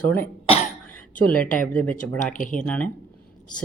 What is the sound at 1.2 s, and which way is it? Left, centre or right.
Speech, centre.